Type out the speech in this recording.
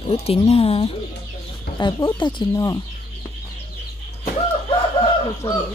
Ứ tín ha. Bài bố ta thì nó.